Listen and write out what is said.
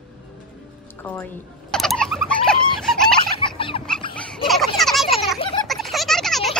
かわいい。